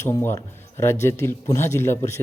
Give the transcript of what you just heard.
सोमवार राज्यातील पुन्हा जिल्हा परिषद.